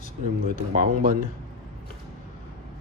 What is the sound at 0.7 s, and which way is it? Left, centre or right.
Speech, right.